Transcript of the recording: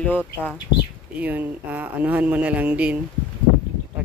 Lota, yun, anuhan mo na lang din.